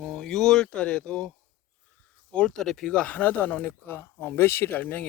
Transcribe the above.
6월 달에도 5월 달에 비가 하나도 안 오니까 매실 알맹이.